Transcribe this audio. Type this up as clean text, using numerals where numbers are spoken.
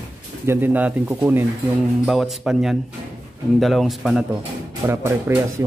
Diyan din natin kukunin yung bawat span niyan, yung dalawang span na to, para pare-parehas yung